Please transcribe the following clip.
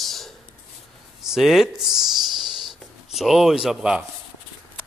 Sitz. So ist er brav.